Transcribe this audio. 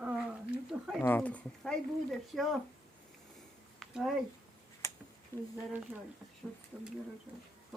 А, ну то хай буде, А, то хай буде, все. Хай. Щось заражається, що це там заражається?